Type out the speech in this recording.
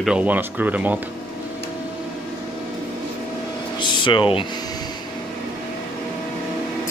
You don't want to screw them up. So.